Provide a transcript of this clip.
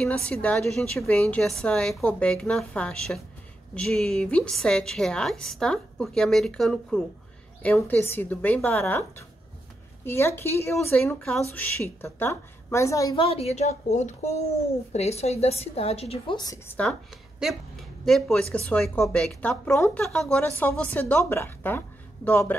E na cidade a gente vende essa ecobag na faixa de R$ 27, tá? Porque americano cru é um tecido bem barato. E aqui eu usei, no caso, chita, tá? Mas aí varia de acordo com o preço aí da cidade de vocês, tá? Depois que a sua ecobag tá pronta, agora é só você dobrar, tá? Dobra.